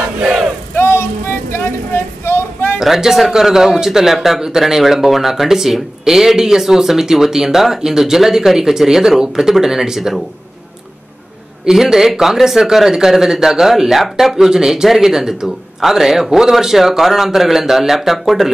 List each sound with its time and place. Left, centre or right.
0.7 s music: left
1.5 s vehicle: left
2.8 s speech: centre
11.6 s speech: centre